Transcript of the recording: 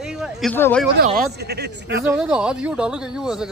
इसमें भाई होते हाथ, इसमें होते तो हाथ यूं डालोगे यूं ऐसे।